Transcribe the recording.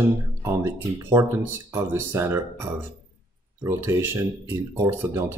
On the importance of the center of rotation in orthodontic.